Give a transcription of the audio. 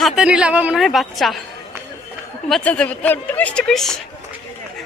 হাতে নিলে আমার মনে হয় বাচ্চা বাচ্চা দেবো তো, টুকুস টুকুস।